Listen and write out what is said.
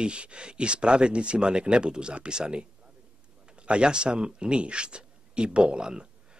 Ih i s pravednicima nek ne budu zapisani. A ja sam ništ i bolan.